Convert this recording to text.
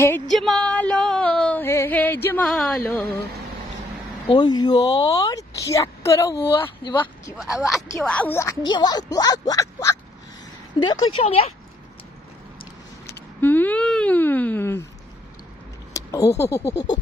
हे जमालो, हे जमालो। ओ यार, चेक करो, वाह वाह वाह वाह वाह वाह वाह वाह, दिल खुश हो गया। ओह।